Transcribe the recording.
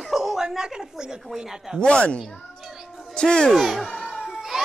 Oh, I'm not going to fling a coin at them. 1, 2.